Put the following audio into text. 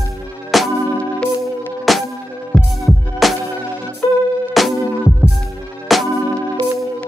(no speech)